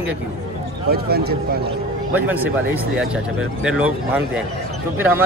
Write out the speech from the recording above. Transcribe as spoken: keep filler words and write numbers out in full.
क्यों? बचपन से पाला। बचपन से पाले इसलिए। अच्छा अच्छा, फिर फिर लोग मांगते हैं तो फिर हमारे।